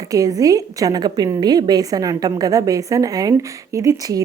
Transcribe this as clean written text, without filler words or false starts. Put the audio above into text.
KG శనగపిండి, బేసన్ అంటాం కదా, బేసన్. అండ్ ఇది.